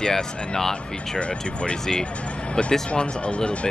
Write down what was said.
and not feature a 240Z, but this one's a little bit